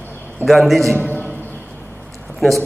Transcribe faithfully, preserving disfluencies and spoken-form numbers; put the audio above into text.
गांधी जी अपने।